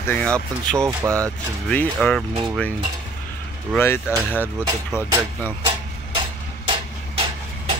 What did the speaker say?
Up and so, but we are moving right ahead with the project now.